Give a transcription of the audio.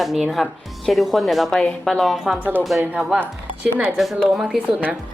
แบบนี้นะครับโอเคทุกคนเดี๋ยวเราไปประลองความ slow กันเลยนะครับว่าชิ้นไหนจะ slow มากที่สุดนะ